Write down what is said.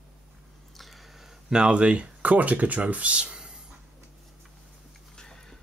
Now the corticotrophs.